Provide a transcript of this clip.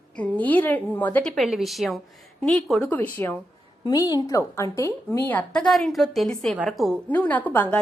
నీ మొదటి పెళ్లి విషయం, నీ కొడుకు విషయం మీ ఇంట్లో అంటే మీ అత్తగారింట్లో తెలిసే వరకు నువ్వు నాకు బంగారు.